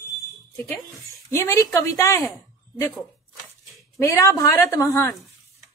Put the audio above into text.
ठीक है, ये मेरी कविताएं हैं। देखो, मेरा भारत महान।